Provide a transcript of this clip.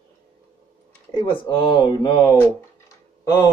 It was, oh no. Oh.